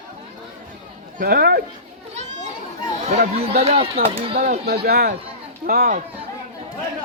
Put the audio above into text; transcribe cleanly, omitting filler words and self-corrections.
হ্যাঁ, তোরা বীজ দাঁড়ে আস না, বীজ দাঁড়ে আস না, যাস। খাও।